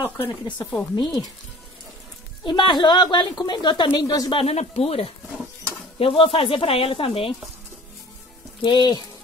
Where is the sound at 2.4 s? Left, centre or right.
Left.